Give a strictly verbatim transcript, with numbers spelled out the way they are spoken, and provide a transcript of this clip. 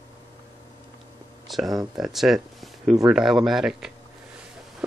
So that's it. Hoover Dial-O-Matic.